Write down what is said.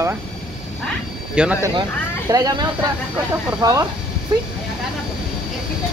Yo no tengo. Tráigame otra cosa, por favor. Sí.